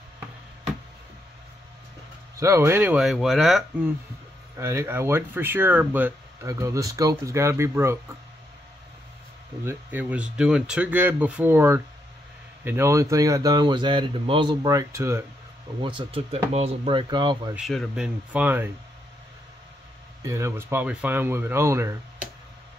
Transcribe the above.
So anyway, what happened, I wasn't for sure, but I go, this scope has got to be broke. It was doing too good before, and the only thing I done was added the muzzle brake to it. But once I took that muzzle brake off, I should have been fine. And it was probably fine with it on there.